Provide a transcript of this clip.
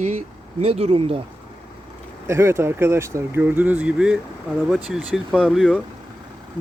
Ne durumda? Evet arkadaşlar, gördüğünüz gibi araba çil çil parlıyor.